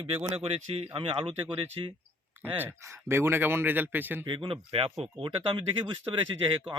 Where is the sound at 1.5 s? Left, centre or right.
Right.